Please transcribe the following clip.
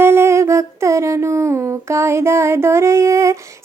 ಭಕ್ತರನು ಕಾಯ್ದ ದೊರೆಯೇ.